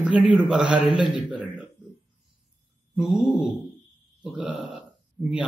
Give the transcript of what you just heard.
ఎందుకంటే వీడు 16 ఏళ్ళు అని చెప్పారండి అప్పుడు. నువ్వు ఒక మీ